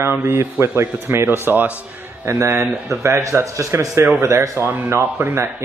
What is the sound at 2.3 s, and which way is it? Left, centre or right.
A man's voice, right.